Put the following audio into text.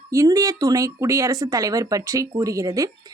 இந்திய துணை குடியரசுத் தலைவர் பற்றி கூறுகிறது.